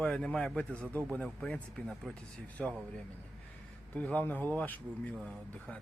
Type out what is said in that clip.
Не має бути задовбане в принципі на протязі всього времени. Тут головне голова, щоб вміла віддихати.